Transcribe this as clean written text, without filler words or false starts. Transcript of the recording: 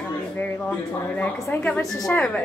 Gonna be very long today though, because I ain't got much to show, but.